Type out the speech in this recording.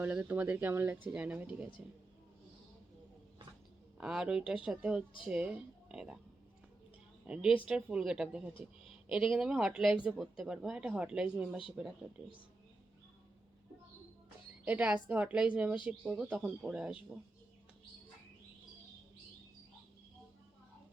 লাগে। তোমাদের কেমন লাগছে জানাবে, ঠিক আছে? আর ওইটার সাথে হচ্ছে এই দেখো ড্রেসটার ফুল গেট আপ দেখাচ্ছি। এটা কিন্তু আমি হট লাইফসে পরতে পারবো। হ্যাঁ, এটা হট লাইফস মেম্বারশিপের একটা ড্রেস। এটা আজকে hot lives membership করবো, তখন পরে আসবো।